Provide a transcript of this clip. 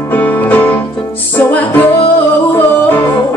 So I go.